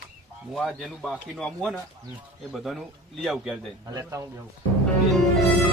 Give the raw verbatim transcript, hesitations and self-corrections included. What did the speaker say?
હું આ જેનું બાકીનું આમ હોય ને એ બધાનું લઈ આવું ઘેર જઈને. લેતા હું બેહું. બે.